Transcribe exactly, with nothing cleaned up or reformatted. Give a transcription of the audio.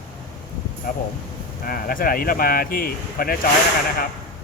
ครับผมอ่าลักษณะนี้เรามาที่ corner joint แล้วกันนะครับ